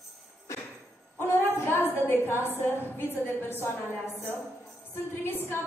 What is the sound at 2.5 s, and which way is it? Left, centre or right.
A woman's voice, left.